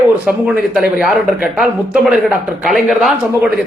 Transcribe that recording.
ஒரு சமூக நீதி தலைவர் யார் என்று கேட்டால் முத்தமிழர் டாக்டர் கலைஞர் தான் சமூக நீதி.